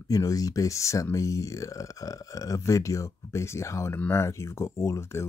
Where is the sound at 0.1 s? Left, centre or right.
Left.